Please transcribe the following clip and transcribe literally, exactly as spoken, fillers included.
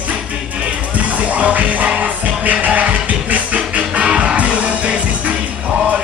Music bumping and it's something how to get this sticky. Feel the bass is beating hard.